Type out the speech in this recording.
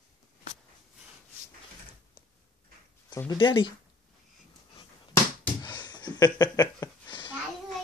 Throw 'em to Daddy. Daddy.